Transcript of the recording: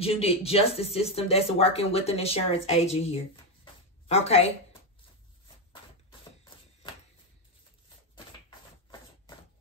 Justice system that's working with an insurance agent here. Okay.